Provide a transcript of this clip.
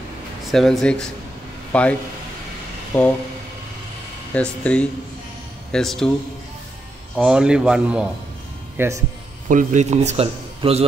7 6 5 4 yes 3 yes 2, only one more. Yes, full breathing తీసుకోవాలి. Close.